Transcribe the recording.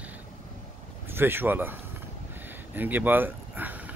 Fish वाला। इनके बाद।